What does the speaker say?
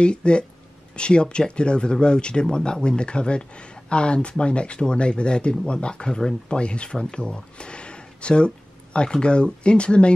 That she objected over the road, she didn't want that window covered, and my next door neighbour there didn't want that covering by his front door. So I can go into the main